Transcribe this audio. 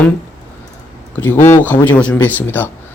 그리고 갑오징어 준비했습니다.